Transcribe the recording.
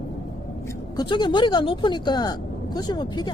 그쪽에 머리가 높으니까 그것이 뭐 비계.